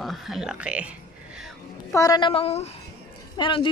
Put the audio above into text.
Ang laki. Para namang meron.